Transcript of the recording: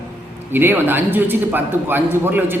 இதே வந்து 5 வச்சுட்டு 10, 5 பொருளை வச்சுட்டு.